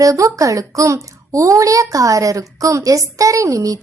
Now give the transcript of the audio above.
பிரபுக்களுக்கும் ஊழியக்காரருக்கும் எஸ்தரினிமித்தம்.